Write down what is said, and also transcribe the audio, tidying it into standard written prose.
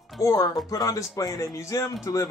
Or put on display in a museum to live